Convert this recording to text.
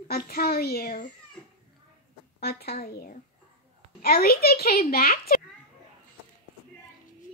I'll tell you. I'll tell you. At least it came back to.